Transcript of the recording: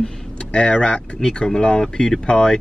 Airrack, Nico Malama, PewDiePie.